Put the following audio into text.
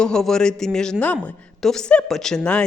Говорити між нами, то все починає.